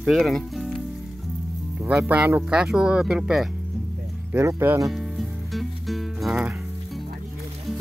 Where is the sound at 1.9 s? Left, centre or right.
Centre.